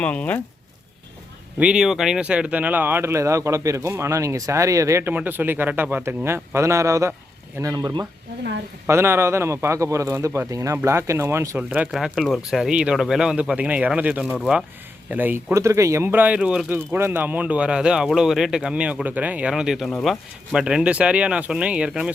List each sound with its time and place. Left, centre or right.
0.0 s speech: centre
1.5 s speech: centre; by 5.0 s right
5.0 s speech: right
8.9 s speech: right
11.5 s speech: right
11.9 s speech: centre; by 15.5 s right
15.5 s speech: right; by 16.6 s centre
16.6 s speech: right; by 19.9 s centre
19.9 s speech: centre
20.5 s speech: centre